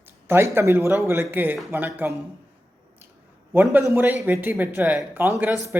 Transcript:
தாய் தமிழ் உறவுகளுக்கு வணக்கம். 9 முறை வெற்றி பெற்ற காங்கிரஸ்.